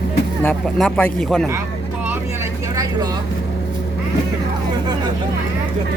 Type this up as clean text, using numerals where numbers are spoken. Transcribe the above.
นับไปกี่คนอ่ะ พอมีอะไรเคี้ยวได้อยู่เหรอ?